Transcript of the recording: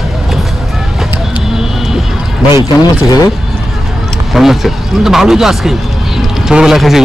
ভাই কেমন লাগছে খেতে? কেমন লাগছে? তো ভালোই তো আজকে। ছোটবেলায় খাইছি।